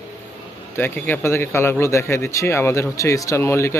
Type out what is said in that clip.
তো এক একে আপনাদেরকে কালারগুলো দেখাই দিচ্ছি। আমাদের হচ্ছে ইস্টার্ন মল্লিকা।